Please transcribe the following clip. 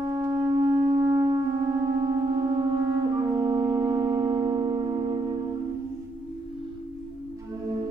(no speech)